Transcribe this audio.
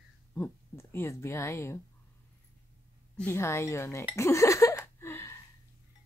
He's behind you. Behind your neck.